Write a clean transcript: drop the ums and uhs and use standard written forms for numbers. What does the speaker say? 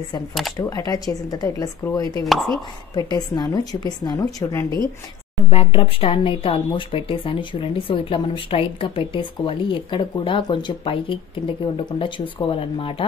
First attach చేసిన తర్వాత ఇట్లా స్క్రూ అయితే వేసి పెట్టేస్తున్నాను, చూపిస్తున్నాను చూడండి. Back drop stand అయితే ఆల్మోస్ట్ పెట్టేశాను చూడండి. సో ఇట్లా మనం స్ట్రైట్ గా పెట్టేసుకోవాలి, ఎక్కడ కూడా కొంచెం పైకి కిందకి ఉండకుండా చూసుకోవాలన్నమాట.